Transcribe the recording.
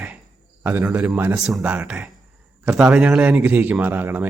അതിനുള്ളൊരു മനസ്സുണ്ടാകട്ടെ. കർത്താവെ, ഞങ്ങളെ അനുഗ്രഹിക്കുമാറാകണമേ.